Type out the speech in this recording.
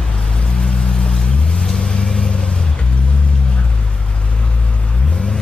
(no speech)